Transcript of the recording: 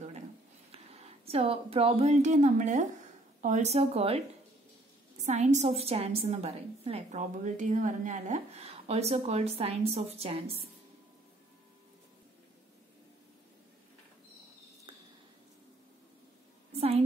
തുടങ്ങാം. So probability നമ്മൾ also called science of chance എന്ന് പറയും അല്ലേ. പ്രോബബിലിറ്റി എന്ന് പറഞ്ഞാൽ also called science of chance. Science.